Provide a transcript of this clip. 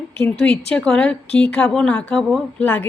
কিন্তু ইচ্ছে করে কি খাবো না খাবো লাগে।